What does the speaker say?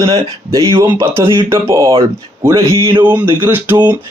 ദൈവം പദ്ധതിയിട്ടപ്പോൾ കുലഹീനവും നികൃഷ്ടവും.